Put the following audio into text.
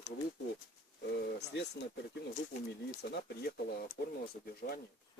Группу, следственно-оперативную группу милиции. Она приехала, оформила задержание.